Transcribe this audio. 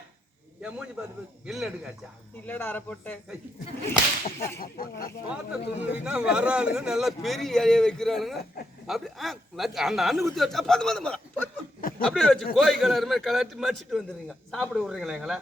என் மூஞ்சி பார்த்து பார்த்து வெளில எடுக்காச்சா? இல்லடா, அரை போட்டேன். பார்த்த துணுனா வராளுங்க, நல்லா பெரிய இலைய வைக்கிறாளுங்க. அப்படி அந்த அண்ணு குத்தி வச்சா பத்து பத்து பத்து அப்படியே வச்சு கோழி கலர் மாதிரி கலர்த்து மடிச்சிட்டு வந்துடுறீங்க. சாப்பிட விட்றீங்களா எங்களை?